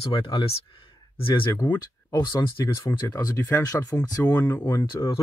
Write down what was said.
Soweit alles sehr, sehr gut. Auch sonstiges funktioniert. Also die Fernstartfunktion und